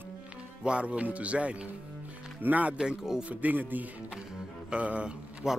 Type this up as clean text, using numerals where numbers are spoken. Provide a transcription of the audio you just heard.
Waar we moeten zijn. Nadenken over dingen waar.